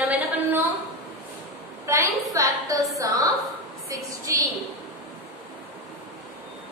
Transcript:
நம்ம என்ன பண்ணணும்? Prime factors of 16.